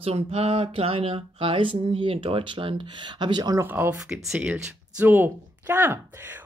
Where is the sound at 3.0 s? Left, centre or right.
Right.